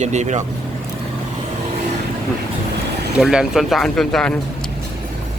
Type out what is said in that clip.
ย็นดีพี่น้อง เดี๋ยวแลนจนจานจนจาน